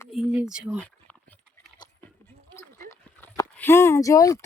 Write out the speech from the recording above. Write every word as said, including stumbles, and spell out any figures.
এই যে জল, হ্যাঁ জল।